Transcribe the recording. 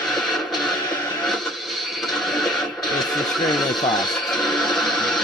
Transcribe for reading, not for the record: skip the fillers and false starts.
It's extremely fast.